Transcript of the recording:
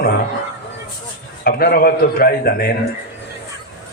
আপনারা হয়তো প্রায় জানেন।